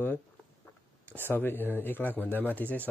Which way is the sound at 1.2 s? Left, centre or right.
Left.